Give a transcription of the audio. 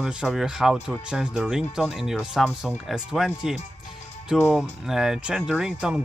Going to show you how to change the ringtone in your Samsung S20. To change the ringtone,